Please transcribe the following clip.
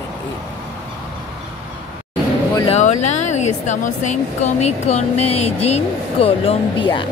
Hola, hola, hoy estamos en Comic Con Medellín, Colombia.